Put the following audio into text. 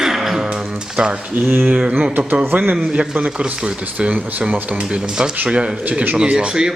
Так, і ну, тобто ви ним якби не користуєтесь цим автомобілем, так? Що я тільки що назвав. Ні, якщо є.